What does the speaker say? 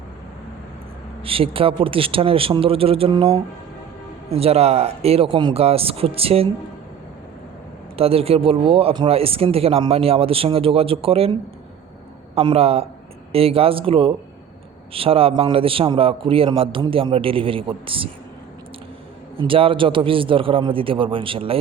শিক্ষা প্রতিষ্ঠানের সৌন্দর্যের জন্য যারা এরকম গাছ খুঁজছেন তাদেরকে বলবো আপনারা স্ক্রিন থেকে নাম্বার নিয়ে আমাদের সঙ্গে যোগাযোগ করেন। আমরা এই গাছগুলো সারা বাংলাদেশে আমরা কুরিয়ার মাধ্যম দিয়ে আমরা ডেলিভারি করতেছি। যার যত পিস দরকার আমরা দিতে পারবো ইনশাল্লাহ।